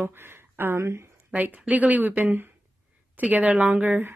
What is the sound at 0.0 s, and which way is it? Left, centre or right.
Speech, right.